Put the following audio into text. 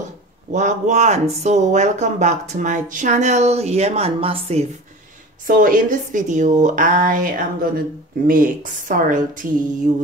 Wagwan. So welcome back to my channel, Yeah Man Massive. So in this video, I am gonna make sorrel tea.